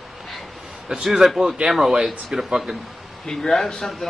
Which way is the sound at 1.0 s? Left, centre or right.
Centre.